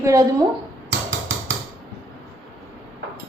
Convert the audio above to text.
করে দিমু।